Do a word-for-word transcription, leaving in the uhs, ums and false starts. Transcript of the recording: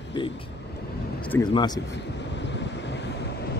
Big. This thing is massive.